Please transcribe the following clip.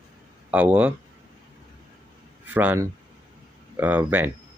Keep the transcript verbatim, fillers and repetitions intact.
our front uh, vent.